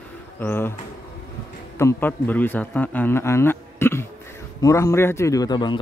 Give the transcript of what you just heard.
Tempat berwisata anak-anak murah meriah cuy di Kota Bangka.